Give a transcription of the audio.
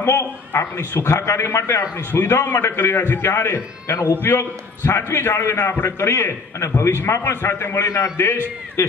આપની સુખાકારી માટે, આપની સુવિધાઓ માટે કરી રહ્યા છીએ, ત્યારે એનો ઉપયોગ સાચવી જાળવીને આપણે કરીએ અને ભવિષ્યમાં પણ સાથે મળીને આ દેશ એ.